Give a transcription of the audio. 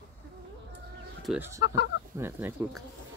Tu jeszcze. Nie, to nie kulka.